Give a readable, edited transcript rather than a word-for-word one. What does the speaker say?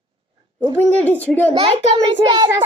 Hope you enjoyed this video. Like, comment, share,